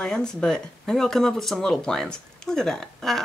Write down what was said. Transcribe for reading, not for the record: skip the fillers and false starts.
Plans, but maybe I'll come up with some little plans. Look at that.